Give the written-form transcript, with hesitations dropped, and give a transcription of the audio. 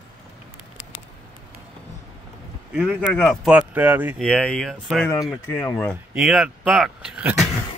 You think I got fucked, Daddy? Yeah, you got fucked. Say it on the camera. You got fucked.